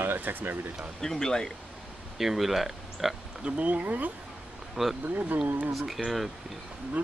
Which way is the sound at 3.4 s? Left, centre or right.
Right.